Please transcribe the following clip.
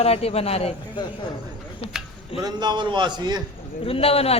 पराठे बना रहे. वृंदावन वासी है. वृंदावन.